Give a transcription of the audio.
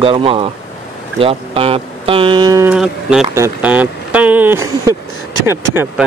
Garma ya, tet tet tet tet tet tet.